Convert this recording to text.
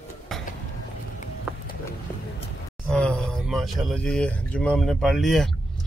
हाँ माशाल्लाह जी, ये जुम्मा हमने पढ़ लिया।